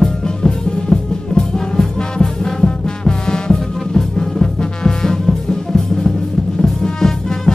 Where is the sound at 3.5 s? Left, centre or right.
Centre.